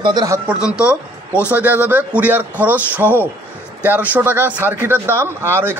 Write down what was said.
আপনাদের হাত পর্যন্ত পৌঁছায় দেওয়া যাবে কুরিয়ার খরচ সহ। 1300 টাকা সার্কিটের দাম। আর ওই।